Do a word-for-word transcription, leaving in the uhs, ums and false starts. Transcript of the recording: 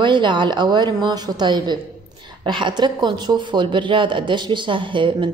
ويلا على القوارمة شو طيبة. رح أترككم تشوفوا البراد قديش بشهي من.